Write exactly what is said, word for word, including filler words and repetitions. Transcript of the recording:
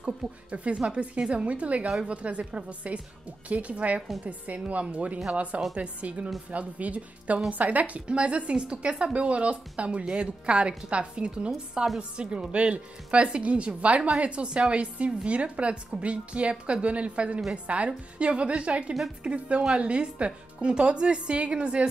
Eu fiz uma pesquisa muito legal e vou trazer pra vocês o que que vai acontecer no amor em relação ao teu signo no final do vídeo, então não sai daqui. Mas assim, se tu quer saber o horóscopo da mulher, do cara que tu tá afim, tu não sabe o signo dele, faz o seguinte, vai numa rede social aí, se vira pra descobrir em que época do ano ele faz aniversário, e eu vou deixar aqui na descrição a lista com todos os signos e as